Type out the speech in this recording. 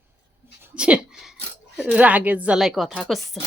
রাগের জ্বালায় কথা করছে।